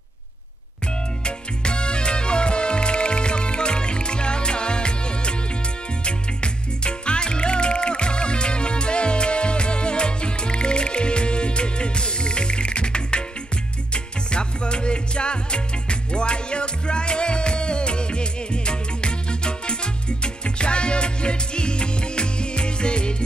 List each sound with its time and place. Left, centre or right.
1.2 s music: left